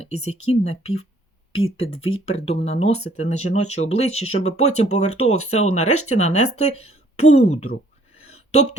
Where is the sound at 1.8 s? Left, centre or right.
Left.